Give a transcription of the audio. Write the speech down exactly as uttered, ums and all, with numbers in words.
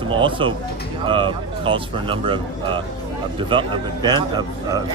Also uh, calls for a number of, uh, of, develop, of, event, of uh,